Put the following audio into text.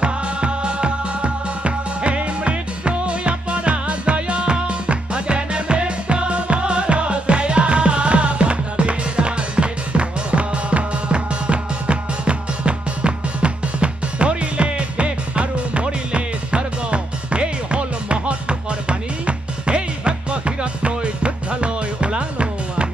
সেই মৃত্যু অপৰাজয়, তেনে মৃত্যু মোৰ শ্ৰেয়া। তৰিলে দেশ আৰু মৰিলে স্বৰ্গ, এই হ'ল মহৎ লোকৰ বাণী। এই বাক্য শিৰত লৈ যুদ্ধলৈ ওলালো।